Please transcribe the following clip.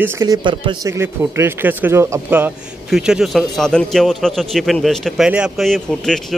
इसके लिए पर्पज़ के लिए फुटरेस्ट का इसका जो आपका फ्यूचर जो साधन किया वो थोड़ा सा cheap and best है। पहले आपका ये फुटरेस्ट जो